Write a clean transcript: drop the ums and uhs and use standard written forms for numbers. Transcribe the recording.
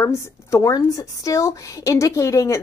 thorns still, indicating